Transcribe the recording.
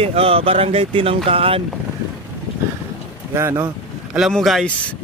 Oh, Barangay Tinangkaan. Yan, no. Alam mo guys,